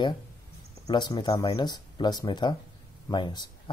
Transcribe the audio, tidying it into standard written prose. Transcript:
गया, प्लस में था माइनस, प्लस में था माइनस।